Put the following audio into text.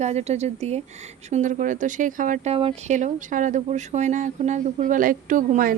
গাজর টাজর দিয়ে সুন্দর করে। তো সেই খাবারটা আবার খেলো। সারা দুপুর শোয় না এখন, আর দুপুরবেলা একটু ঘুমায় না।